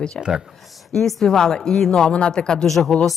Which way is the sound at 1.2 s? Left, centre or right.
Centre.